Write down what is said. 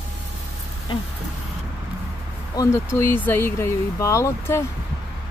Onda tu iza igraju i balote.